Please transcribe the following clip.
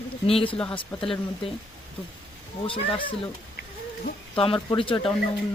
নিয়ে গেছিলো হাসপাতালের মধ্যে। তো ওষুধ আসছিল, তো আমার পরিচয়টা অন্য।